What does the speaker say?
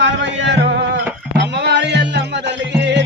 అయ్యారు అమ్మవారి ఎల్లమ్మ తల్లికి.